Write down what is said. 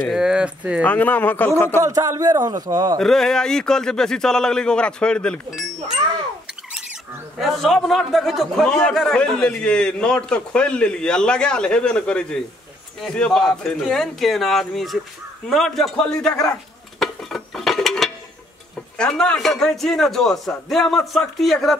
अंगना में कल खत्म। दुनू कल चालबे रहौ न तो रहे आ ई कल जे बेसी चलऽ लगलै ओकरा छोड़ि देलकै। ए सब नट देखै छौ खोलिए के राखि। खोलि लेलियै नट तऽ खोलि लेलियै आ लगायल हेबे ने करै छै, से बात छै ने। केहन केहन आदमी छै, नट जे खोलली तकरा एना के गैची ने जोश से देह में शक्ति एकरा।